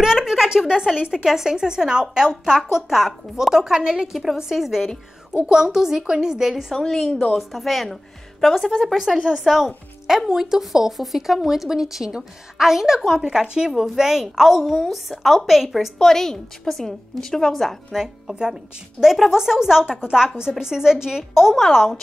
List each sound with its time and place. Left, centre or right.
0.0 s a sound: centre
1.0 s a woman's voice: centre
4.1 s a woman's voice: centre
6.7 s a woman's voice: centre
7.3 s a woman's voice: centre
9.3 s a woman's voice: centre
16.0 s a woman's voice: centre
17.9 s a woman's voice: centre
21.6 s a woman's voice: centre